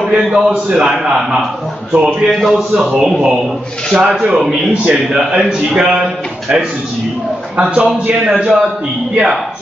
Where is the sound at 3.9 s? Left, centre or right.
Right.